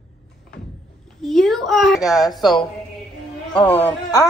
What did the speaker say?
You are guys. So, I